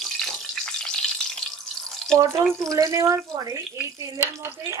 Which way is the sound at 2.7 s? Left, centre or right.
Right.